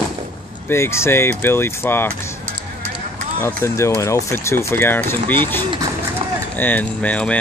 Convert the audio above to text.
Big save, Billy Fox. Nothing doing. 0 for 2 for Gerritsen Beach. And Mailman.